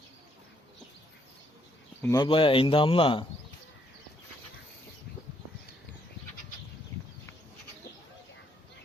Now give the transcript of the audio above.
Bunlar bayağı endamlı ha.